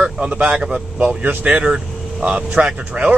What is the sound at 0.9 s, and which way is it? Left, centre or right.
Speech, right.